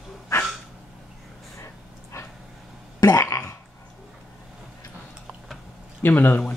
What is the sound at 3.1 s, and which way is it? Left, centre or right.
Throat clearing, left.